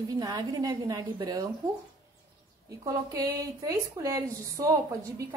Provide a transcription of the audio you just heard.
Vinagre, né? Vinagre branco. E coloquei 3 colheres de sopa de